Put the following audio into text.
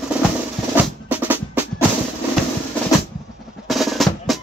(no speech)